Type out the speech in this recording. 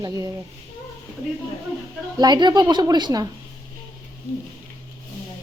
লাগিয়ে যাবে। লাইটের উপর বসে পড়িস না।